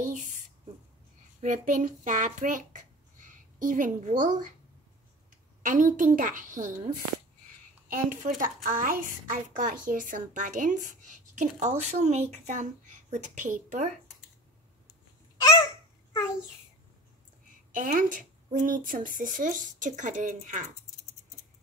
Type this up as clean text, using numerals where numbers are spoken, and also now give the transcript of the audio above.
Lace, ribbon, fabric, even wool, anything that hangs. And for the eyes, I've got here some buttons. You can also make them with paper. Eyes. And we need some scissors to cut it in half.